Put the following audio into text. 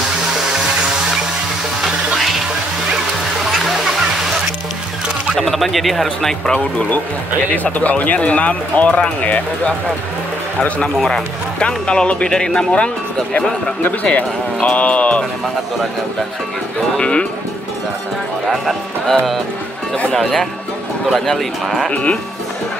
Teman-teman, jadi harus naik perahu dulu. Jadi satu perahunya 6 orang ya. Harus 6 orang. Kang, kalau lebih dari 6 orang emang nggak bisa ya? Oh. Kan emang aturannya udah segitu. Udah 6 orang kan, sebenarnya aturannya 5.